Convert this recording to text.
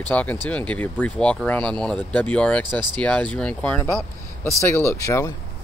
You're talking to and give you a brief walk around on one of the WRX STIs you were inquiring about. Let's take a look, shall we?